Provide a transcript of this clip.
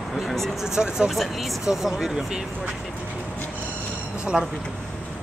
It's It was at least it's also on video. 40, 50 people. That's a lot of people.